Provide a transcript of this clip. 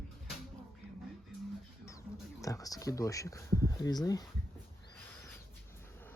Так, ось такий дощик різний.